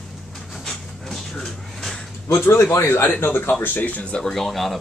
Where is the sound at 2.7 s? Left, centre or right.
Left.